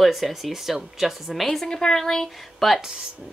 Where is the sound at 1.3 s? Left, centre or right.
Centre.